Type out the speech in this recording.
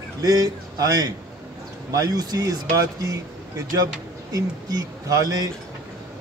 ले आएँ। मायूसी इस बात की कि जब इनकी खालें।